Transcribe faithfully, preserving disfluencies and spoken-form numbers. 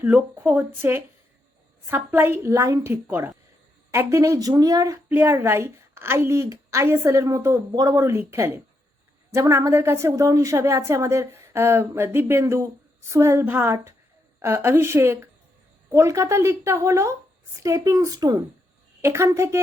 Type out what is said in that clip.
লক্ষ্য হচ্ছে supply line ঠিক করা। একদিন এই জুনিয়র প্লেয়াররাই I league, ISL এর মতো বড় বড় লিগ খেলে। যেমন আমাদের কাছে উদাহরণ হিসাবে আছে আমাদের দিব্যেন্দু, সুহেল ভাট, অভিষেক। কলকাতা লিগটা হলো স্টেপিং স্টোন। এখান থেকে।